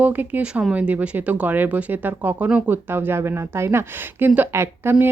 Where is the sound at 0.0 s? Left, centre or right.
Right.